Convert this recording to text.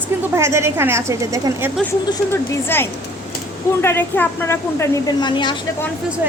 কিন্তু ভাইয়াদের এখানে আছে। যে দেখেন এত সুন্দর সুন্দর ডিজাইন, কোনটা রেখে আপনারা কোনটা নেবেন, মানে আসলে কনফিউজ হয়ে।